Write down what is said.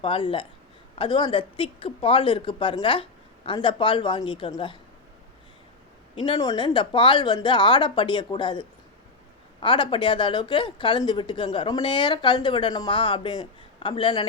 பாலில். அதுவும் அந்த திக்கு பால் இருக்குது பாருங்கள், அந்த பால் வாங்கிக்கோங்க. இன்னொன்று ஒன்று, இந்த பால் வந்து ஆடப்படியக்கூடாது. ஆடப்படியாத அளவுக்கு கலந்து விட்டுக்கோங்க. ரொம்ப நேரம் கலந்து விடணுமா அப்படிலாம்.